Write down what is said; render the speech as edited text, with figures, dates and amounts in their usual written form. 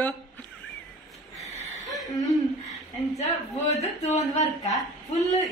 ಅಂಚ ಬೋದು ತೋನ್ work full.